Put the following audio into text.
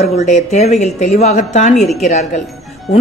அவர்களுடைய தேவையில் தெளிவாகத்தான் இருக்கிறார்கள்.